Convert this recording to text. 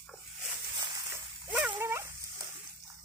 นั่งได้ไหม